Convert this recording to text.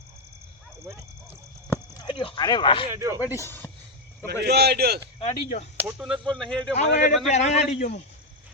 અરે વાહ. કબડ્ડી. અડી ગયો. ખોટું નથી બોલ, નહીં અડ્યો. હા, મને પહેલા અડી ગયો હું.